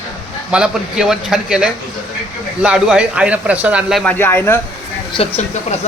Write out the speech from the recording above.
मला पण जेवण छान केलंय. लाडू आहे, आईनं प्रसाद आणलाय. माझ्या आईनं सत्संगचा प्रसाद.